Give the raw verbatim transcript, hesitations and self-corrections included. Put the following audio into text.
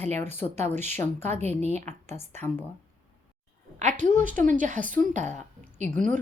झाल्यावर स्वतःवर शंका घेणे आत्ताच थांबवा. आठवी गोष्ट म्हणजे हसून टाळा, इग्नोर.